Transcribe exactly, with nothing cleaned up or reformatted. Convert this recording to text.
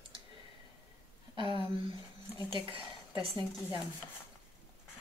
Եկեք տեսնենք իրան։